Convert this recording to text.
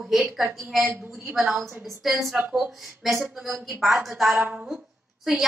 Hate करती हैं, दूरी बनाओ, उनसे डिस्टेंस रखो। मैं सिर्फ तुम्हें उनकी बात बता रहा हूँ। सो।